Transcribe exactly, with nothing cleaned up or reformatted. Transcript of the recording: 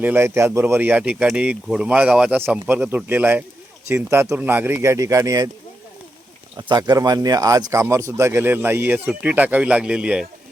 आहे. त्याचबरोबर या ठिकाणी घोडमाळ गावाचा संपर्क तुटलेला आहे. चिंतातूर नागरिक या ठिकाणी आहेत. चाकरमान्य आज कामावर सुद्धा गेलेले नाही आहे, सुट्टी टाकावी लागलेली आहे.